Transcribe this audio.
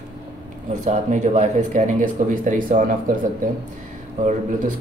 और साथ में जो वाईफाई स्कैनिंग है इसको भी इस तरीके से ऑन ऑफ कर सकते हैं। और ब्लूटूथ।